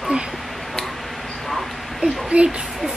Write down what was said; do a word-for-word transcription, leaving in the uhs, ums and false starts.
It takes.